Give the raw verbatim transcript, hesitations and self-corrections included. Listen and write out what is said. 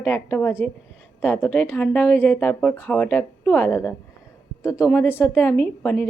একটা বাজে, তো এতটাই ঠান্ডা হয়ে যায়, তারপর খাওয়াটা একটু আলাদা। তো তোমাদের সাথে আমি পনির।